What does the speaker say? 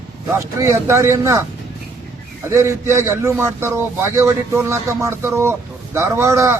ರಾಷ್ಟ್ರೀಯ ಹೆದ್ದಾರಿಯನ್ನ ಅದೇ ರೀತಿಯಾಗಿ ಅಲ್ಲೂ ಮಾಡ್ತಾರೋ, ಬಾಗೇವಾಡಿ ಟೋಲ್ ನಾಕ ಮಾಡ್ತಾರೋ, ಧಾರವಾಡ.